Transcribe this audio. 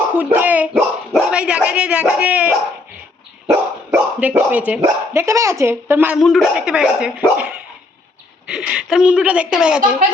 খুঁজছে, ভাই দেখা রে, দেখা রে। দেখতে পেয়েছে, দেখতে পেয়ে গেছে, তোর মা মুন্ডুটা দেখতে পেয়ে গেছে, তোর মুন্ডুটা দেখতে পেয়ে গেছে।